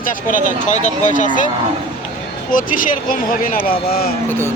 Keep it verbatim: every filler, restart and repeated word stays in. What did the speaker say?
চাষ করা যায়, ছয় দাঁত বয়স আছে, পঁচিশের কম হবে না বাবা। কত?